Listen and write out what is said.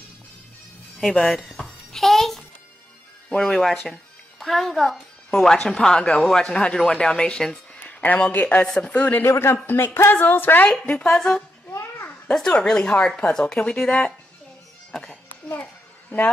Hey, bud. Hey. What are we watching? Pongo. We're watching Pongo. We're watching 101 Dalmatians. And I'm going to get us some food, and then we're going to make puzzles, right? Do puzzle? Yeah. Let's do a really hard puzzle. Can we do that? Yes. Okay. No. No?